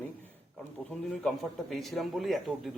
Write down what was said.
কারণ প্রথম দিন ওই কমফর্টটা পেয়েছিলাম বলেই এত অবধি।